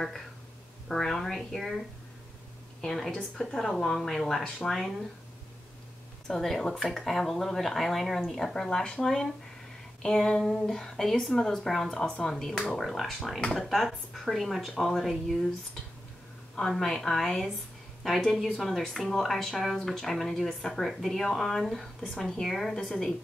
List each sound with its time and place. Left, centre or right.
0.8 s speech: centre
2.8 s speech: centre
6.2 s speech: centre
8.6 s speech: centre
12.2 s speech: centre
16.5 s speech: centre
22.1 s speech: centre
22.4 s speech: centre